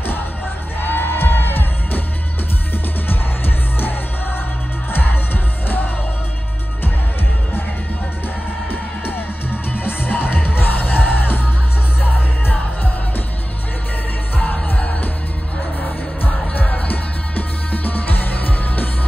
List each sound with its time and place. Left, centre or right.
0.7 s music: left
3.1 s music: left
4.9 s music: left
9.8 s music: left
16.6 s music: left